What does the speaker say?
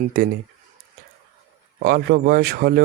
তিনি। অল্প বয়স হলেও।